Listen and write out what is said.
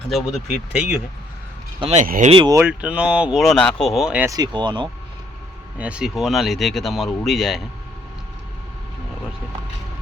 જો બધું ફિટ થઈ ગયું છે. તમે હેવી વોલ્ટનો ગોળો નાખો હો, 80 હોવાનો, 80 હોવાના લીધે કે તમારું ઉડી જાય છે, બરાબર છે.